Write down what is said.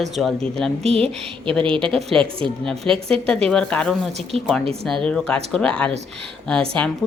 জল দিয়ে দিলাম। দিয়ে এবারে এটাকে ফ্লেক্সিড দিলাম। ফ্লেক্সিডটা দেওয়ার কারণ হচ্ছে কি, কন্ডিশনারেরও কাজ করবে আর শ্যাম্পু।